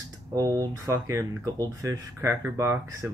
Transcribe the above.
Old fucking goldfish cracker box. It